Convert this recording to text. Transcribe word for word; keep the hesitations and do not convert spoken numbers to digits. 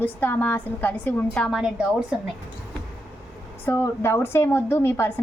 కలుస్తామా, అసలు కలిసి ఉంటామా అనే డౌట్స్ ఉన్నాయి. సో డౌట్స్ ఏమొద్దు, మీ పర్సన్.